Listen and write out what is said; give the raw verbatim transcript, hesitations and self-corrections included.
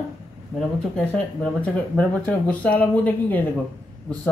मेरा बच्चों कैसा है, मेरा बच्चे का मेरे बच्चे का गुस्सा वाला मुंह देखेंगे, देखो गुस्सा।